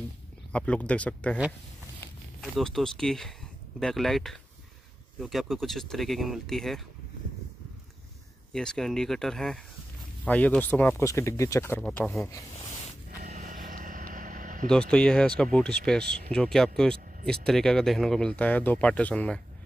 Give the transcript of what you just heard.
आप लोग देख सकते हैं। दोस्तों उसकी बैकलाइट जो कि आपको कुछ इस तरीके की मिलती है। ये इसके इंडिकेटर हैं। आइए दोस्तों मैं आपको इसकी डिग्गी चेक करवाता हूँ। दोस्तों ये है इसका बूट स्पेस जो कि आपको इस तरीके का देखने को मिलता है दो पार्टीशन में।